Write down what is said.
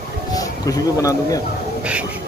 कुछ भी बना दूँ क्या?